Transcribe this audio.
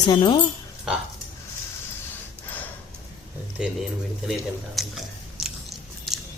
అంతే, నేను పెడితేనే తింటాను.